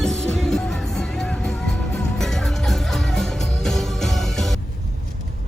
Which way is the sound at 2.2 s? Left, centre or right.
Centre.